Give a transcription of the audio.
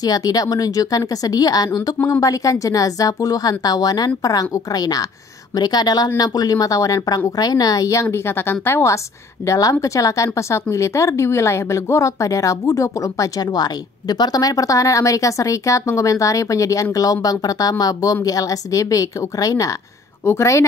Rusia tidak menunjukkan kesediaan untuk mengembalikan jenazah puluhan tawanan perang Ukraina. Mereka adalah 65 tawanan perang Ukraina yang dikatakan tewas dalam kecelakaan pesawat militer di wilayah Belgorod pada Rabu 24 Januari. Departemen Pertahanan Amerika Serikat mengomentari penyediaan gelombang pertama bom GLSDB ke Ukraina. Ukraina.